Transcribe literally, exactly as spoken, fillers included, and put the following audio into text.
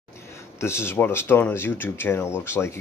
This is what Astona's YouTube channel looks like.